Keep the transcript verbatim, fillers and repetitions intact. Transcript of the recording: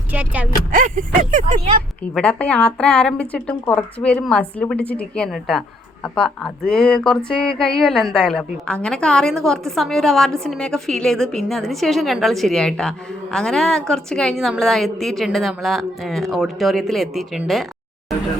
ഇവിടെ അപ്പം യാത്ര ആരംഭിച്ചിട്ടും കുറച്ച് പേര് മസിൽ പിടിച്ചിരിക്കുകയാണ് കേട്ടോ. അപ്പം അത് കുറച്ച് കഴിയുമല്ലോ എന്തായാലും. അപ്പം അങ്ങനെ കാറിൽ നിന്ന് കുറച്ച് സമയം ഒരു അവാർഡ് സിനിമയൊക്കെ ഫീൽ ചെയ്ത്, പിന്നെ അതിനുശേഷം രണ്ടാൾ ശരിയായിട്ടാ. അങ്ങനെ കുറച്ച് കഴിഞ്ഞ് നമ്മളാ എത്തിയിട്ടുണ്ട്, നമ്മളെ ഓഡിറ്റോറിയത്തിൽ എത്തിയിട്ടുണ്ട്.